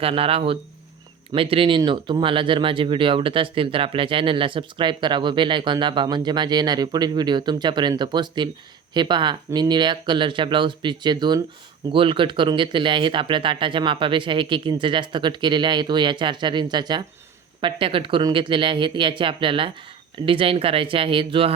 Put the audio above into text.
करणार आहोत. मैत्रिणींनो, तुम्हाला जर माझे व्हिडिओ आवडत असतील तर आपल्या चॅनलला सबस्क्राईब करा व बेल आयकॉन दाबा, म्हणजे माझे येणारे पुढील व्हिडिओ तुमच्यापर्यंत पोहोचतील. हे पहा, मी निळ्या कलरच्या ब्लाऊज पीसचे दोन गोल कट करून घेतलेले आहेत. आपल्या ताटाच्या मापापेक्षा एक एक इंच जास्त कट केलेले आहेत व या 4-4 इंचाच्या पट्ट्या कट करून घेतलेल्या आहेत. याचे आपल्याला डिझाईन करायचे आहे. जो